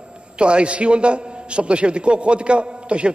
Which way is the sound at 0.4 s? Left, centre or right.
Right.